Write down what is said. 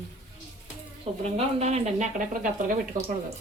శుభ్రంగా ఉండాలండి, అన్నీ అక్కడక్కడ గత్తరగా పెట్టుకోకూడదు.